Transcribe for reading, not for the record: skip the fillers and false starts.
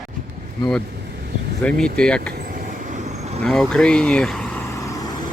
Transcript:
Ну от, замітьте, як на Україні.